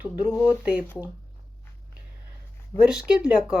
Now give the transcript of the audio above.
Другого типу. Вершки для